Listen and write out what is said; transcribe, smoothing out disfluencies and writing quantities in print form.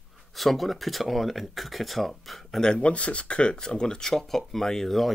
So I'm going to put it on and cook it up. And then once it's cooked, I'm going to chop up my